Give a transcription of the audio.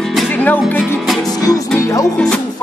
Dis ek nou, kykie, excuse me, hou gou so.